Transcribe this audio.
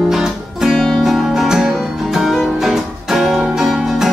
(no speech)